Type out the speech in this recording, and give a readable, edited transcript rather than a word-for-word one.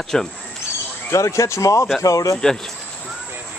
Catch 'em. Gotta catch 'em all, Dakota.